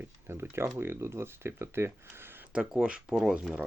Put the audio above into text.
Не дотягує до 25. Також по розмірах.